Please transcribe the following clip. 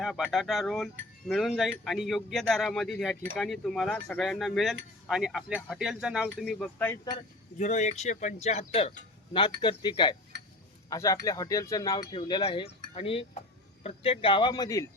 बटाटा रोल मिळून जाईल आणि योग्य दरामधील ह्या ठिकाणी तुम्हाला सगळ्यांना मिळेल. आणि आपल्या हॉटेलचं नाव तुम्ही बघताय तर 0175 नाद करते काय असं आपल्या हॉटेलचं नाव ठेवलेलं आहे. आणि प्रत्येक गावामधील.